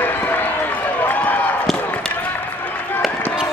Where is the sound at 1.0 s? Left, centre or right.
Left.